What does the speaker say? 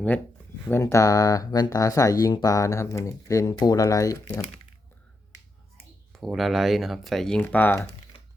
แว่นตาสายยิงปลานะครับตัวนี้เลนส์โพลาไรซ์นะครับ โพลาไรซ์นะครับใส่ยิงปลา